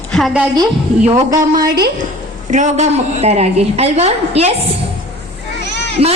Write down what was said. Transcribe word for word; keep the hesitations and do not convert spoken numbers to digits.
ಹಾಗಾಗಿ ಯೋಗ ಮಾಡಿ ರೋಗ ಮುಕ್ತರಾಗಿ ಅಲ್ವಾ? ಎಸ್.